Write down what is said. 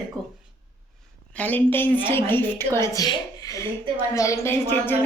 দেখো, Valentine's day gift করেছে। দেখতে পাচ্ছি। ভ্যালেন্টাইন্স ডের জন্য।